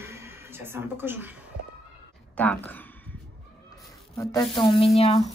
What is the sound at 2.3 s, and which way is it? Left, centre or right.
Speech, centre.